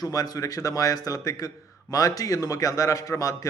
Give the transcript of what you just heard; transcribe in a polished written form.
സുരക്ഷിതമായ സ്ഥലത്തേക്ക് മാറ്റി എന്നുമൊക്കെ അന്താരാഷ്ട്ര മാധ്യമ.